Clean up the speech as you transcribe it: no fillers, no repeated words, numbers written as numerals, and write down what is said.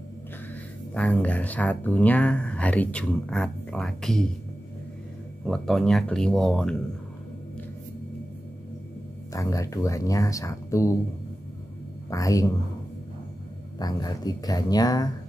Tanggal 1-nya hari Jumat lagi, wetonnya Kliwon. Tanggal 2-nya Sabtu Pahing. Tanggal 3-nya.